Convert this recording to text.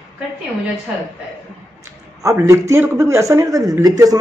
करती हूँ, मुझे अच्छा लगता है। आप लिखती हैं तो कभी कोई ऐसा नहीं लगता लिखते समय?